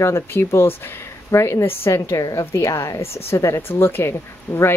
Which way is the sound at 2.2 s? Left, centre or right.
Left.